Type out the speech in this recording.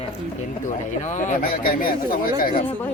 เห็นตัวใดเนาะ แม่มาใกล้ๆ แม่ มาส่องใกล้ๆ ครับ